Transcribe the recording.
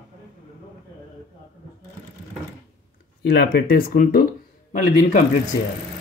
ఇలా పెట్టేసుకుంటూ మళ్ళీ దీన్ని కంప్లీట్ చేయాలి.